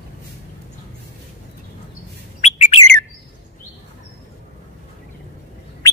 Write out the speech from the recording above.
(no speech)